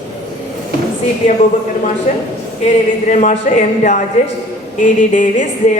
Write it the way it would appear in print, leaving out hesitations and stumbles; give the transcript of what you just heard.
CP Abubakar മാഷ്, K Raveendran മാഷ്, M Rajesh, ED Davis, J.